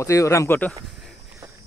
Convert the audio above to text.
चाहिँ यो रामकोट हो।